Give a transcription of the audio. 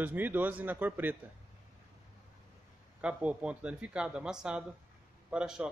2012 na cor preta. Capô ponto danificado, amassado, para-choque.